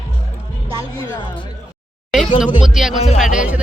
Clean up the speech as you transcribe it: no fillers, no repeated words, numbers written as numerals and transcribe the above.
তো প্রতি এক বছর ফ্রাইড রাইসের সাথে।